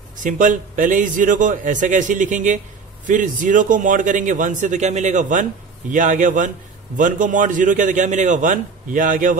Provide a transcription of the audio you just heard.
Simple, पहले इस 0 को ऐसा कैसे लिखेंगे, फिर 0 को मॉड करेंगे 1 से तो क्या मिलेगा 1, यह आ गया 1। 1 को मॉड 0 किया तो क्या मिलेगा 1, यह आ गया।